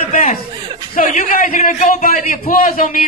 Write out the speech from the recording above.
The best. So you guys are going to go by the applause-o-meter.